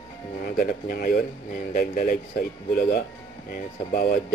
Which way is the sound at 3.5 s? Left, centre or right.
Left.